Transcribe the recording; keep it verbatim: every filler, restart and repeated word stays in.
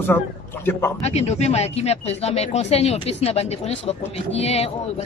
Compter par Akende opema ya kimia, président. Mais conseil nini opesi na bandeko nyonso bacomédien oyo?